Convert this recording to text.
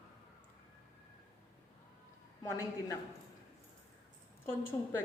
Morning తిన్నా, కొంచెం ఉప్పు.